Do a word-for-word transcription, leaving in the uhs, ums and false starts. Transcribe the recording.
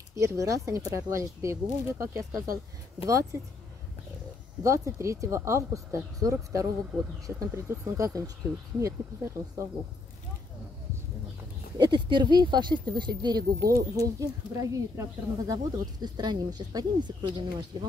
Первый раз они прорвались к берегу Волги, как я сказала, двадцать, двадцать третьего августа сорок второго года. Сейчас нам придется на газончике уйти. Нет, не повернул, слава богу. Это впервые фашисты вышли к берегу Волги в районе тракторного завода, вот в той стороне. Мы сейчас поднимемся к родине матери. Вам